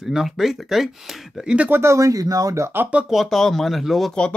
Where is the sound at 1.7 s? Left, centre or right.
Right.